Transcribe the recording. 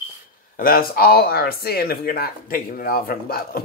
And thus all our sin if we are not taking it all from the Bible.